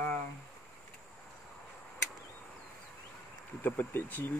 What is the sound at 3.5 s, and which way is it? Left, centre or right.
Speech, left.